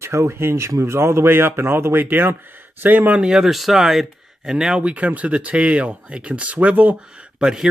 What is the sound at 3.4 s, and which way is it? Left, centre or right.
Speech, centre.